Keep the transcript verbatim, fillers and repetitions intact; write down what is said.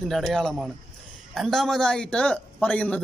അടയാളമാണ്. രണ്ടാമതായിട്ട് പറയുന്നത്.